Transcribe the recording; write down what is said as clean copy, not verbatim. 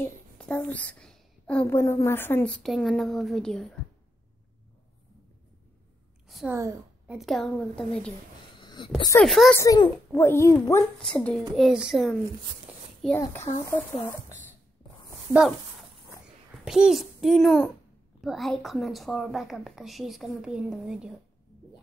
That was one of my friends doing another video. So let's get on with the video. So first thing what you want to do is yeah, cardboard box. But please do not put hate comments for Rebecca because she's going to be in the video.